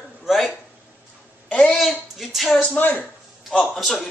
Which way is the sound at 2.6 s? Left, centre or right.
Left.